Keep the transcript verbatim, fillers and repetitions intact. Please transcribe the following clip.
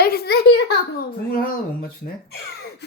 이렇게 세게 한 거. 국물 하나도 못 맞추네.